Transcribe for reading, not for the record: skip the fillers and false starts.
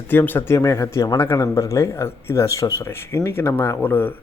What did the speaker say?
சத்தியம் சத்தியமே சத்தியம். வணக்கம் நண்பர்களே, இது அஸ்ட்ரோ சுரேஷ். இன்றைக்கி நம்ம ஒரு